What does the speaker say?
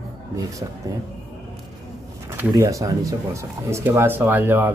देख सकते हैं, पूरी आसानी से पढ़ सकते हैं। इसके बाद सवाल जवाब।